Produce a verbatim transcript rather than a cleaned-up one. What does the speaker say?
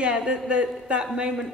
Yeah, the, the, that moment.